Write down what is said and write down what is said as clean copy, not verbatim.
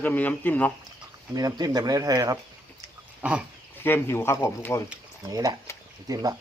จะมีน้ำจิ้มเนาะ มีน้ำจิ้มแต่ไม่ได้เทครับ เกมหิวครับผมทุกคนอย่างนี้แหละน้ำจิ้มละ